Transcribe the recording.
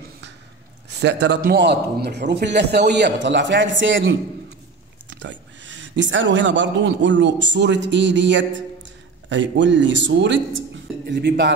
الثاء 3 نقط، ومن الحروف اللثوية بطلع فيها لساني. طيب نسأله هنا برضو نقول له صورة إيه ديت؟ هيقول لي صورة اللي بيبقى.